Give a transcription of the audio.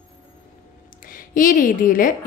ഈ രീതിയിൽ.